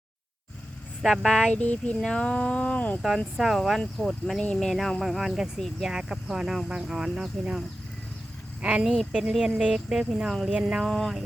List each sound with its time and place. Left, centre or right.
1.0 s speech: centre
1.6 s speech: centre
3.3 s speech: centre
8.6 s speech: centre
10.8 s speech: centre